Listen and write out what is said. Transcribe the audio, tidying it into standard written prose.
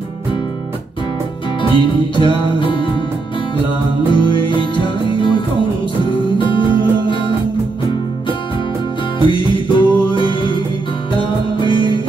Nhìn chàng là người trai phong xưa, tuy tôi đam mê.